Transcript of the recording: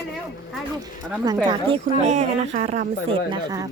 หลังจากที่คุณแม่นะคะรำเสร็จนะคะ